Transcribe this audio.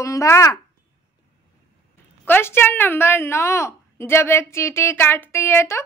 Kumbha. Question number 9, जब एक चींटी काटती है तो